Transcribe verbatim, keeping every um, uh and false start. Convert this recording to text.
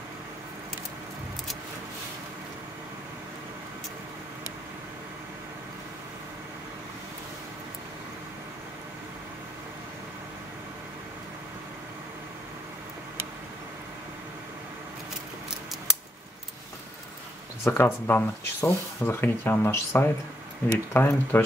Для заказа данных часов заходите на наш сайт виптайм точка.